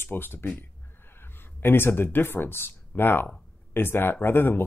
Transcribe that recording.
Supposed to be. And he said the difference now is that rather than